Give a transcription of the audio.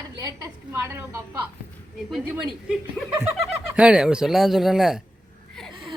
Latest model உங்க அப்பா குஞ்சுமணி. அப்படி சொல்லான்னு சொல்கிறேன்ல.